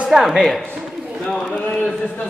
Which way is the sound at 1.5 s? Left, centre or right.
Left.